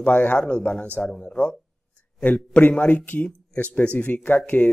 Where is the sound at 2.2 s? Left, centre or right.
Left.